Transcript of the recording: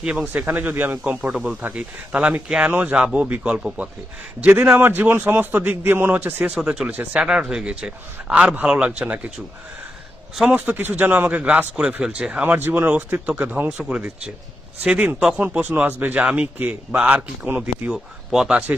এবং সেখানে যদি আমি কমফোর্টেবল থাকি, তাহলে আমি কেন যাব বিকল্প পথে? যেদিন আমার জীবন সমস্ত দিক দিয়ে মনে হচ্ছে শেষ হতে চলেছে, স্যাটার্ড হয়ে গেছে, আর ভালো লাগছে না কিছু, সমস্ত কিছু যেন আমাকে গ্রাস করে ফেলছে, আমার জীবনের অস্তিত্বকে ধ্বংস করে দিচ্ছে, সেদিন তখন প্রশ্ন আসবে যে আমি কে, বা আর কি কোনো দ্বিতীয় পথ আছে।